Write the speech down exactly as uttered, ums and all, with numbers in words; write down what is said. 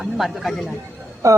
आम्ही मार्ग काढलेला आहे.